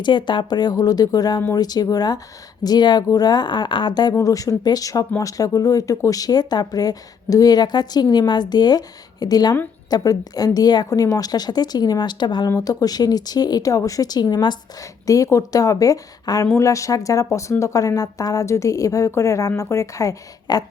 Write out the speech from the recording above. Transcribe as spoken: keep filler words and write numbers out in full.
তারপরে হলুদ গুঁড়া, মরিচের গুঁড়া, জিরা গুঁড়া আর আদা এবং রসুন পেস্ট সব মশলাগুলো একটু কষিয়ে তারপরে ধুয়ে রাখা চিংড়ি মাছ দিয়ে দিলাম। তারপরে দিয়ে এখন এই মশলার সাথে চিংড়ি মাছটা ভালো মতো কষিয়ে নিচ্ছি। এটা অবশ্যই চিংড়ি মাছ দিয়ে করতে হবে। আর মূলার শাক যারা পছন্দ করে না তারা যদি এভাবে করে রান্না করে খায়, এত।